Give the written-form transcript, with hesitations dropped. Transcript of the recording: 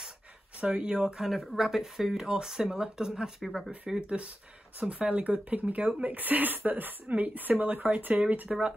So your kind of rabbit food or similar, doesn't have to be rabbit food, there's some fairly good pygmy goat mixes that meet similar criteria to the rat.